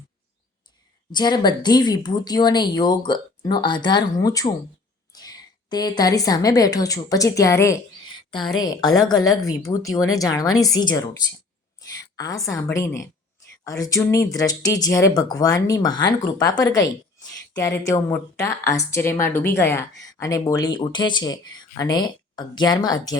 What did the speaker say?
જ્યારે બધી વિભૂતિઓ અને યોગનો આધાર હું છું, તે તારી સામે બેઠો છું, પછી ત્યારે તારે અલગ અલગ વિભૂતિઓને જાણવાની શી જરૂર છે? આ સાંભળીને અર્જુનની દ્રષ્ટિ જ્યારે ભગવાનની મહાન કૃપા પર ગઈ ત્યારે તેઓ મોટા આશ્ચર્યમાં ડૂબી ગયા અને બોલી ઉઠે છે અને 11મા અધ્યાય.